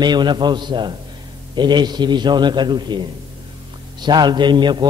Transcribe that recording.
Me una fossa, ed essi vi sono caduti. Salda il mio cuore.